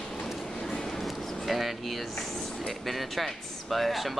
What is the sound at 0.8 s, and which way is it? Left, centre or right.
Music, centre.